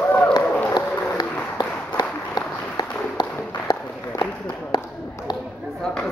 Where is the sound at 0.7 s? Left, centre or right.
Left.